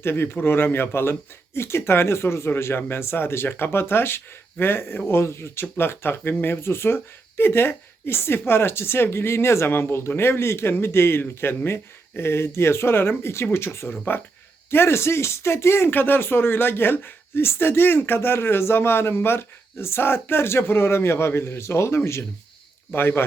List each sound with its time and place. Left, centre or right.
0.0 s speech: left
22.9 s speech: left